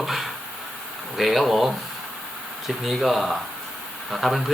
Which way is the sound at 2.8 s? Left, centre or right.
Centre.